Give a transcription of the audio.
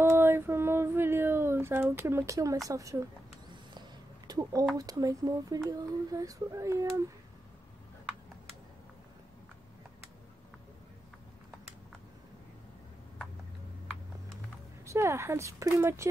For more videos. I will kill myself soon. Too old to make more videos, I swear I am. So yeah, that's pretty much it.